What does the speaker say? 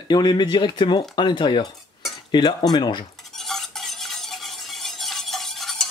Et on les met directement à l'intérieur. Et là, on mélange.